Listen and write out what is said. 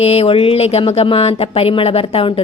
ಒಳ್ಳೆ ಘಮ ಘಮ ಅಂತ ಪರಿಮಳ ಬರ್ತಾ ಉಂಟು.